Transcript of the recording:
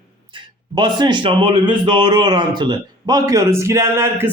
Basınçla molümüz doğru orantılı. Bakıyoruz girenler.